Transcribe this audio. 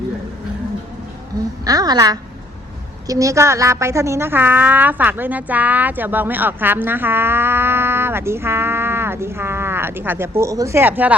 อ้าวอะไร คลิปนี้ก็ลาไปเท่านี้นะคะ ฝากด้วยนะจ๊ะเจียวบองไม่ออกคำนะคะ สวัสดีค่ะสวัสดีค่ะสวัสดีค่ะเสียปุ๊คุณแซ่บใช่หรอ